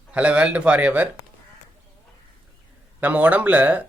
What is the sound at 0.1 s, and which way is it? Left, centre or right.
Speech, centre.